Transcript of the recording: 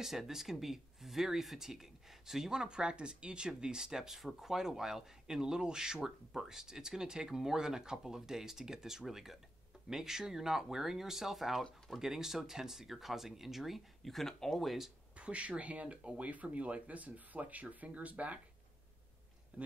I said, this can be very fatiguing. So you want to practice each of these steps for quite a while in little short bursts. It's going to take more than a couple of days to get this really good. Make sure you're not wearing yourself out or getting so tense that you're causing injury. You can always push your hand away from you like this and flex your fingers back. And then